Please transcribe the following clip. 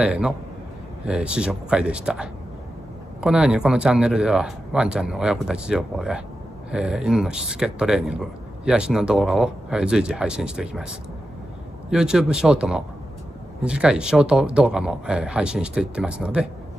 レーの試食会でした。このようにこのチャンネルではワンちゃんのお役立ち情報や、犬のしつけトレーニング、癒しの動画を随時配信していきます。YouTube ショートも短いショート動画も配信していってますので、